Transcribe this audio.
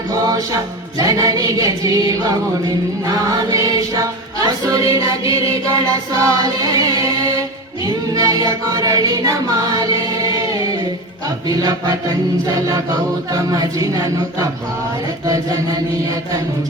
ಘೋಷ, ಜನನಿಗೆ ಜೀವವು ನಿನ್ನಾವೇಶ. ಹಸುರಿನ ಗಿರಿಗಳ ಸಾಲೆ, ನಿನ್ನಯ ಕೊರಳಿನ ಮಾಲೆ. ಕಪಿಲ ಪತಂಜಲ ಗೌತಮ ಜಿನನುತ ಭಾರತ ಜನನಿಯ ತನು.